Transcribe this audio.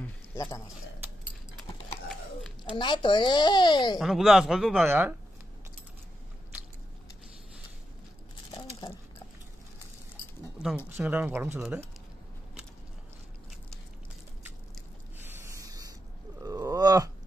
লেটা মাছ নাই তো রে। অনেকগুলো আস কত यार। সিঙ্গাটা গরম ছিল রে।